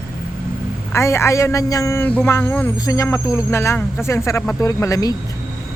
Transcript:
Ay, ayaw na niyang bumangon. Gusto niyang matulog na lang kasi ang sarap matulog, malamig.